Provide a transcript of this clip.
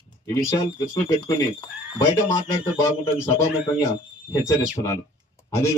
ఈ విషయాలు దృష్టిలో పెట్టుకుని బయట మాట్లాడితే బాగుంటుంది సభాముఖంగా హెచ్చరిస్తున్నాను. అదే.